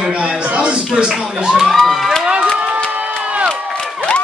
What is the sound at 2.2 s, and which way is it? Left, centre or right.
Crowd, right.